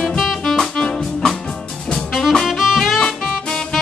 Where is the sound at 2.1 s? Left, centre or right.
Centre.